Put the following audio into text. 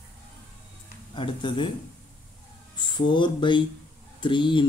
அடுத்தது 4 by 3.